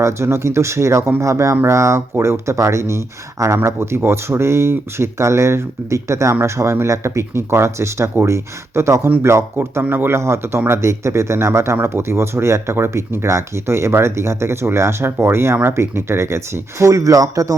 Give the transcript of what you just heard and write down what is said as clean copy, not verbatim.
করার জন্য, কিন্তু সেই রকমভাবে আমরা করে উঠতে পারিনি। আর আমরা প্রতি বছরেই শীতকালের দিকটাতে আমরা সবাই মিলে একটা পিকনিক করার চেষ্টা করি। তো তখন ব্লগ করতাম না বলে হয়তো তোমরা দেখতে পেতে না, বাট আমরা প্রতি বছরই একটা করে পিকনিক রাখি। তো এবারে দীঘা থেকে চলে আসার পরেই আমরা পিকনিকটা রেখেছি। ফুল ব্লগটা।